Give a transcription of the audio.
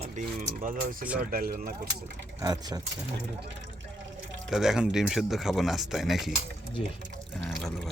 ডিম ভাজা হয়েছিল আর ডাল রান্না করছিল। আচ্ছা আচ্ছা, তাহলে এখন ডিম সেদ্ধ খাবো নাস্তায় নাকি? জি। হ্যাঁ, ভালো।